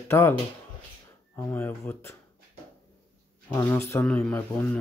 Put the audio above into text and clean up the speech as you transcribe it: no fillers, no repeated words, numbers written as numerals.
Talo am mai avut. Anul ăsta nu e mai bun.